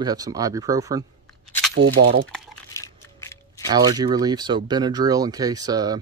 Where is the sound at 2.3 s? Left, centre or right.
Centre.